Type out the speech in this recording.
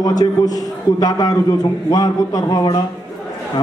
अक्षय कोषको दाताहरू जो छौँ उहाँहरूको तर्फबाट।